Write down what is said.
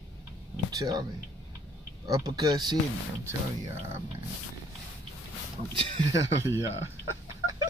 I'm telling you. Uppercut City. I'm telling y'all, man. I'm telling y'all.